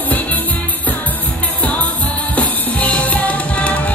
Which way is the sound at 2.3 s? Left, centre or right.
Left.